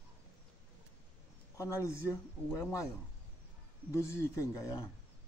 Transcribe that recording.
Ọ narụzie, o wee nwayọọ dozie ikenga ya ahụ.